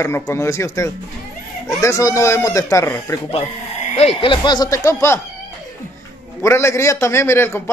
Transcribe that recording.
Cuando decía usted, de eso no debemos de estar preocupados. Hey, ¿qué le pasa a este compa? Pura alegría también, mire el compa.